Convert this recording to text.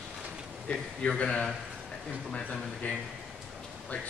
If you're gonna implement them in the game, like.